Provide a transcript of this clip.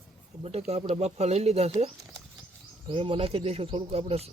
બટેકા આપણે બાફા લઈ લીધા છે. હવે એમાં નાખી દઈશું થોડુંક આપણે.